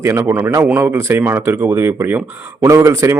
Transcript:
என்ன பண்ணும் அப்படின்னா உணவுகள் செரிமானத்திற்கு உதவி புரியும். உணவுகள் செரிமானம்.